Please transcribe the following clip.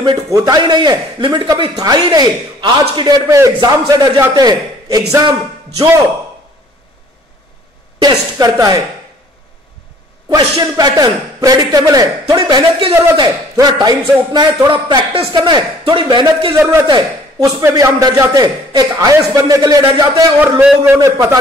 Limit होता ही नहीं है, लिमिट कभी था ही नहीं। आज की डेट में एग्जाम से डर जाते हैं, एग्जाम जो टेस्ट करता है, question pattern predictable है, थोड़ी मेहनत की जरूरत है, थोड़ा टाइम से उठना है, थोड़ा प्रैक्टिस करना है, थोड़ी मेहनत की जरूरत है, उस पर भी हम डर जाते हैं। एक आईएएस बनने के लिए डर जाते हैं और लोगों ने पता।